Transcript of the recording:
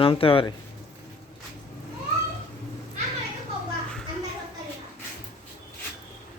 নামতে পারে।